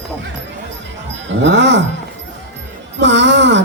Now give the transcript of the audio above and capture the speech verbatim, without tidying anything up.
อ่า มา